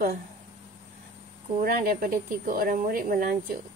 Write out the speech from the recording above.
Kurang daripada 3 orang murid melanjut.